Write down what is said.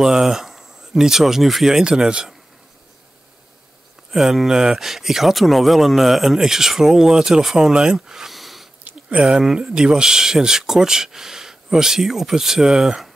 Niet zoals nu via internet. En ik had toen al wel een XS4ALL telefoonlijn. En die was sinds kort was die op het.